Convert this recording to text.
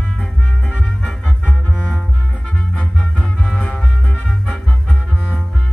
(no speech)